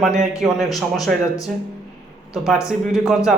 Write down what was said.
মানে কি অনেক সমস্যা হয়ে যাচ্ছে। তো পার্সি বিউটি কনসেপ্ট।